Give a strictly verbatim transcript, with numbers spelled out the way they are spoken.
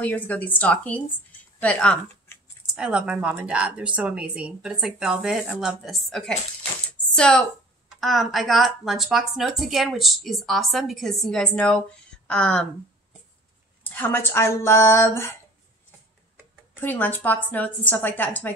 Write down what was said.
Years ago, these stockings, but um, I love my mom and dad. They're so amazing, but it's like velvet. I love this. Okay. So, um, I got lunchbox notes again, which is awesome because you guys know, um, how much I love putting lunchbox notes and stuff like that into my